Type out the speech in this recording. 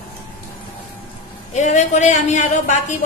এভাবে করে আমি আরো বাকি।